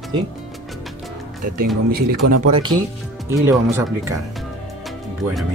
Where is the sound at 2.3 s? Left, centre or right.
Right.